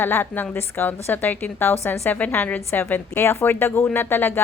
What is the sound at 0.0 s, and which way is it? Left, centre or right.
A woman's voice, left.